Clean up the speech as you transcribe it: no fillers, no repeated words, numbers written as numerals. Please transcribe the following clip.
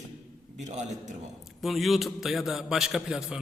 Bir alettir bu. Bunu YouTube'da ya da başka platform.